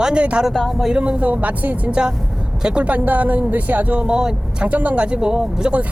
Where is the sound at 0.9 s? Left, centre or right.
Right.